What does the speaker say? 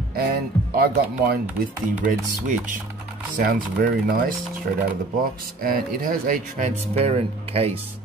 And I got mine with the red switch. Sounds very nice, straight out of the box, and it has a transparent case.